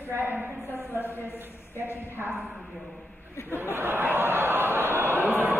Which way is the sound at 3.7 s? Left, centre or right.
Right.